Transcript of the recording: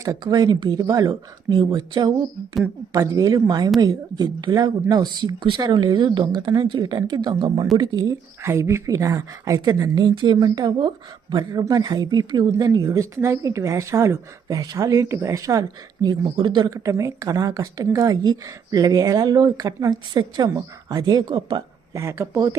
తక్కువైన బీరువాలో నీవు వచ్చావు, 10,000 మాయమై ఎద్దులా ఉన్నావు. సిగ్గుశరం లేదు దొంగతనం చేయటానికి. దొంగ మొండుడికి హై బీపీనా? అయితే నన్నేం చేయమంటావో? బర్రమని హై బీపీ ఉందని ఏడుస్తున్నావేంటి? వేషాలు వేషాలేంటి వేషాలు? నీకు మొగుడు దొరకటమే కనా కష్టంగా అయ్యి వేలల్లో కట్నం చచ్చాము, అదే గొప్ప. లేకపోతే.